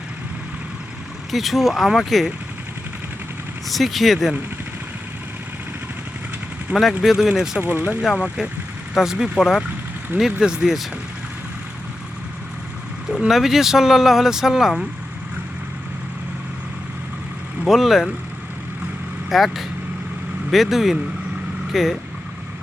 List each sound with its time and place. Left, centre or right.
1.3 s speech: centre
3.7 s speech: centre
7.0 s speech: centre
7.6 s speech: right
13.1 s speech: centre
17.7 s speech: centre
19.3 s speech: centre